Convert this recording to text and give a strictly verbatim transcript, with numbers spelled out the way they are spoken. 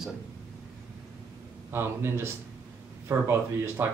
Um, and then just for both of you, just talk.